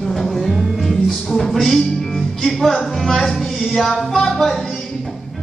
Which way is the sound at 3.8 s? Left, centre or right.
Centre.